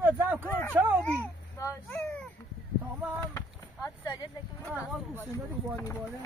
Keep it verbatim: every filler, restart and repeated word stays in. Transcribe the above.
زم کن چاو بی. باش. تمام. آت ساجت لکن. آه، گوسنده بالی بالی.